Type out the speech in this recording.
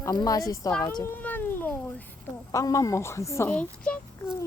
안 맛있어가지고. 빵만 먹었어. 빵만 먹었어. 내 조금.